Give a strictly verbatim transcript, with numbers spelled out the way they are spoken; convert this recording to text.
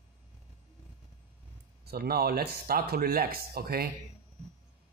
So now let's start to relax, okay?